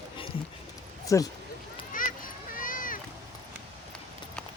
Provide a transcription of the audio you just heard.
चल.